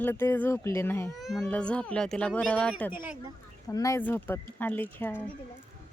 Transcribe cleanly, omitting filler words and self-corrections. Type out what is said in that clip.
ते झोपले नाही. म्हणलं झोपल्यावर तिला बरं वाटत, पण नाही झोपत, आली खेळाय.